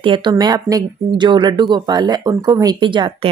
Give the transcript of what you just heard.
है, तो मैं अपने जो लड्डू गोपाल है उनको वहीं पे जाते हैं।